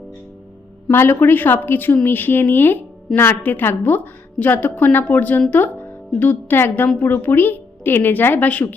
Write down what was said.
ভালো করে সব কিছু মিশিয়ে নিয়ে নাড়তে থাকবো যতক্ষণ না পর্যন্ত দুধটা একদম পুরোপুরি টেনে যায় বা শুকিয়ে।